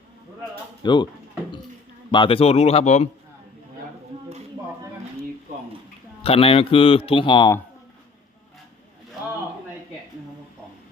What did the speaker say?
ดู บ่าวไทโซ่รู้แล้วครับผม มีกล่อง ข้างในมันคือถุงห่อ ข้างในแกะนะครับว่ากล่อง